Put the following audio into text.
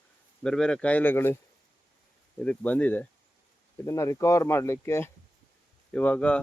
ಬೇರೆ ಬೇರೆ ಕಾಯಿಲೆಗಳು ಇದಕ್ಕೆ ಬಂದಿದೆ. ಇದನ್ನು ರಿಕವರ್ ಮಾಡಲಿಕ್ಕೆ ಇವಾಗ.